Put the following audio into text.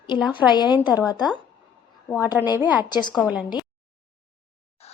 ఇలా ఫ్రై అయిన తర్వాత వాటర్ అనేవి యాడ్ చేసుకోవాలండి.